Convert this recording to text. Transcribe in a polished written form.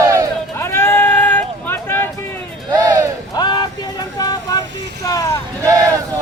भारत माता की! भारतीय जनता पार्टीचा.